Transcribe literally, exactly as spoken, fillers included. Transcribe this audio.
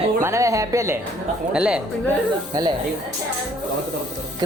മനവേ happy അല്ലേ? അല്ലേ? അല്ലേ?